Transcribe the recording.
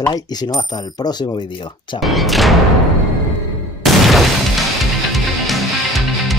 Like y si no, hasta el próximo vídeo. Chao.